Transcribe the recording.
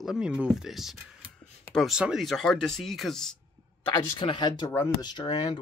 Let me move this. Bro, some of these are hard to see because I just kind of had to run the strand.